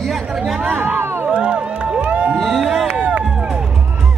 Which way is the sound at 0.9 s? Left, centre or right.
Right.